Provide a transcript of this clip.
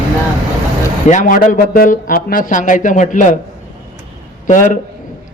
या मॉडेलबद्दल आपणास सांगायचं म्हटलं तर.